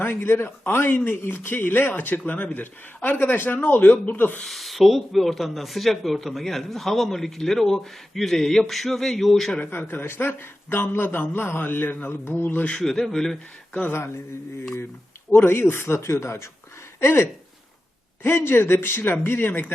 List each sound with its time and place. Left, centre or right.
0.0 s a man's voice: left
4.4 s speech: centre
9.9 s a man's voice: left
12.7 s speech: centre
13.7 s speech: left
15.3 s a man's voice: left